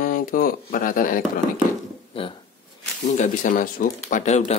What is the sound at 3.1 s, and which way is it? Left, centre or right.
Speech, left.